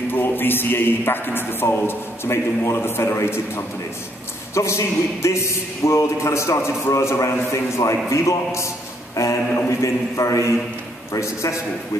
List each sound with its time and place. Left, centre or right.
0.1 s a man's voice: left
9.1 s mantra: left
9.7 s a man's voice: left